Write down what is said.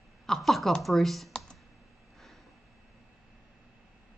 Oh, fuck off, Bruce.